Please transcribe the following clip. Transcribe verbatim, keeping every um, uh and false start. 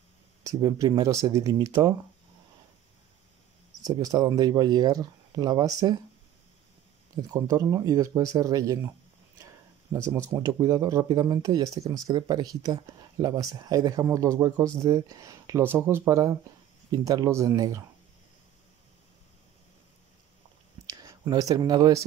Si ven, primero se delimitó, se vio hasta dónde iba a llegar la base, el contorno, y después se rellenó. Lo hacemos con mucho cuidado, rápidamente, y hasta que nos quede parejita la base. Ahí dejamos los huecos de los ojos para pintarlos de negro. Una vez terminado eso,